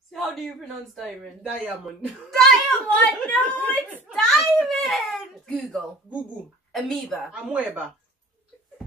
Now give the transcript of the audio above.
How do you pronounce diamond? Diamond. Diamond! No, it's diamond! Google. Google. Amoeba. Amoeba.